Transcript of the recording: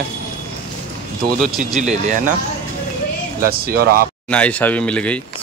दो दो चीज़ें ले लिया है ना, लस्सी और आप नाइशा भी मिल गई।